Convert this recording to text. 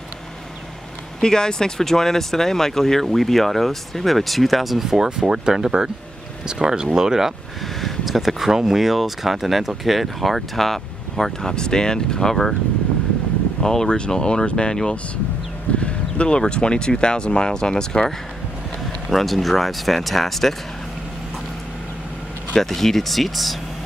Hey guys, thanks for joining us today. Michael here at Webie Autos. Today we have a 2004 Ford Thunderbird. This car is loaded up. It's got the chrome wheels, Continental kit, hard top stand, cover, all original owner's manuals. A little over 22,000 miles on this car. Runs and drives fantastic. Got the heated seats.